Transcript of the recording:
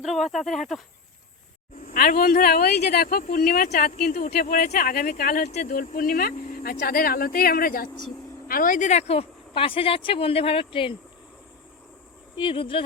রুদ্র, তাড়াতাড়ি হাঁটো। আর বন্ধুরা, ওই যে দেখো পূর্ণিমার চাঁদ কিন্তু উঠে পড়েছে। আগামীকাল হচ্ছে দোল পূর্ণিমা, আর চাঁদের আলোতেই আমরা যাচ্ছি। আর ওই যে দেখো পাশে যাচ্ছে বন্দে ভারত ট্রেন। এই রুদ্র।